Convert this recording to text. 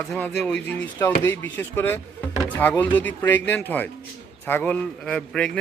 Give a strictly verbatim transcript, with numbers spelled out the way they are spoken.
মাঝে মাঝে ওই জিনিসটাও দেই। বিশেষ করে ছাগল যদি প্রেগনেন্ট হয়, ছাগল প্রেগনেন্ট।